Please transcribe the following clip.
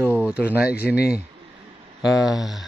Tuh, terus naik ke sini.